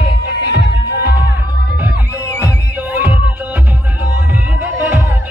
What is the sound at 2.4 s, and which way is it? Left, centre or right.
Music, left.